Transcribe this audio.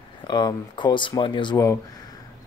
Costs money as well.